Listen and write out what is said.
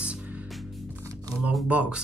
A long box.